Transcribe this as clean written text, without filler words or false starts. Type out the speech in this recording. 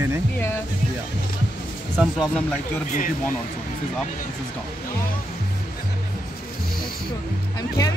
Yes. Yeah. Some problem like your beauty bone also. This is up, this is down. Yeah. That's true. I'm carrying.